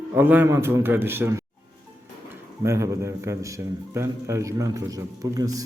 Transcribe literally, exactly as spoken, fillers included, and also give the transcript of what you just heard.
Allah'a emanet olun kardeşlerim. Merhaba değerli kardeşlerim. Ben Ercüment Hoca. Bugün